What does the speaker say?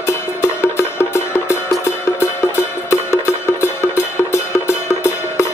(no speech)